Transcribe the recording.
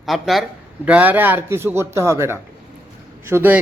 আপনার ড্রয়ারে আর কিছু করতে হবে না, শুধু।